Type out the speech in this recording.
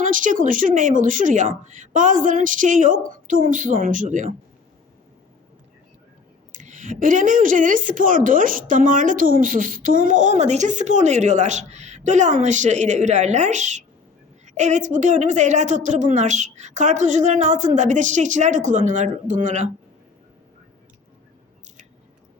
Çiçek oluşur, meyve oluşur ya. Bazılarının çiçeği yok, tohumsuz olmuş oluyor. Üreme hücreleri spordur, damarlı tohumsuz. Tohumu olmadığı için sporla yürüyorlar. Döl alınışı ile ürerler. Evet, bu gördüğümüz eğrelti otları bunlar. Karpuzcuların altında bir de çiçekçiler de kullanıyorlar bunları.